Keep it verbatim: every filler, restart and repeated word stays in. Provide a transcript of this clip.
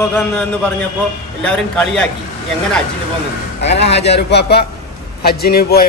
പോകാന്ന് പറഞ്ഞപ്പോൾ എല്ലാവരും കളിയാക്കി, എങ്ങനെ ഹജ്ജിന് പോകുന്നു. അങ്ങനെ ഹാജാരുപ്പാപ്പ ഹജ്ജിന് പോയ.